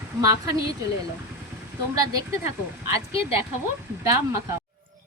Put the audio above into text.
মাখা নিয়ে চলে এলো। তোমরা দেখতে থাকো, আজকে দেখাবো ডাব মাখা।